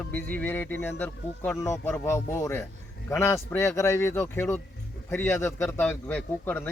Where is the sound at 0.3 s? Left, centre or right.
Centre.